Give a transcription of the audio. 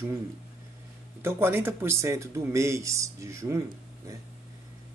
Junho. Então, 40% do mês de junho, né?